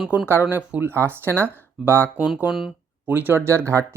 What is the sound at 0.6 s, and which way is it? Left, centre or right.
Speech, centre.